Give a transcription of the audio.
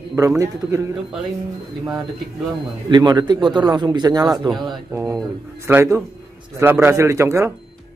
Berapa menit itu kira-kira? Itu paling 5 detik doang, Bang. 5 detik motor langsung bisa nyala tuh. Langsung nyala itu Oh. Setelah itu, setelah berhasil dicongkel?